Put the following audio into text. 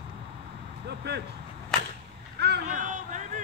No pitch. Oh, yeah.